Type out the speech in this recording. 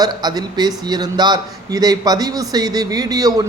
அதில் பேசியிருந்தார். இதை பதிவு செய்து வீடியோ.